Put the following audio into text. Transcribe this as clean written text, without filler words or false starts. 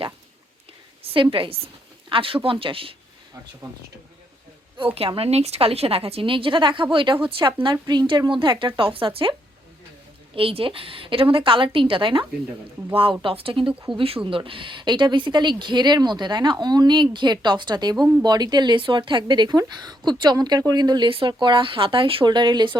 Same price 850। 850 টাকা। ওকে, আমরা next collection দেখাচ্ছি। নেক্সট যেটা দেখাবো এটা হচ্ছে আপনার প্রিন্টের মধ্যে একটা টপস আছে। এই যে এটার মধ্যে কালার তিনটা, তাই না? তিনটা কালার। ওয়াও, টপসটা কিন্তু খুবই সুন্দর। এইটা বেসিক্যালি ঘেরের মধ্যে, তাই না? অনেক ঘের টপসটাতে এবং বডিতে লেস ওয়ার্ক থাকবে। দেখুন খুব চমৎকার করে কিন্তু লেস ওয়ার্ক করা, হাতায় শোল্ডারে লেস।